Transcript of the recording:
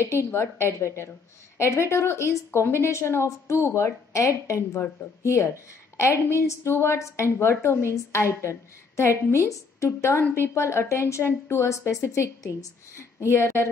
Latin word advertere. Advertere is combination of two words, ad and verto. Here, ad means towards and verto means I turn. That means to turn people attention to a specific things. Here.